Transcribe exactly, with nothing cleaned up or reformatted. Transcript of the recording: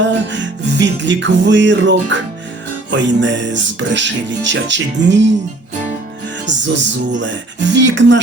Відлік вирок, ой, не збреши лічачі дні. Зозуле, вікна.